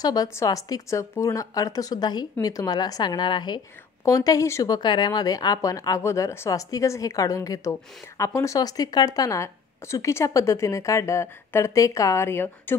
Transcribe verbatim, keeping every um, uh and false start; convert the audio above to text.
सोबत स्वास्तिकचं पूर्ण अर्थसुद्धाही मी तुम्हाला सांगणार आहे. कोणत्याही शुभकार्यामध्ये आपण अगोदर स्वास्तिकच हे काढून घेतो. आपण स्वास्तिक काढताना चुकीच्या पद्धतीने काढलं तर ते कार्य शुभ.